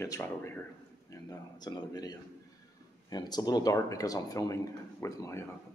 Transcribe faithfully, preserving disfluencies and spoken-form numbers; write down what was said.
It's right over here, and uh, it's another video. And it's a little dark because I'm filming with my uh,